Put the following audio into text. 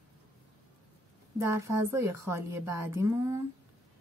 در فضای خالی بعدیمون.